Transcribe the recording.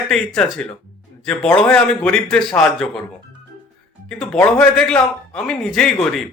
একটা ইচ্ছা ছিল যে বড় হয়ে আমি গরিবদের সাহায্য করব। কিন্তু বড় হয়ে দেখলাম আমি নিজেই গরিব।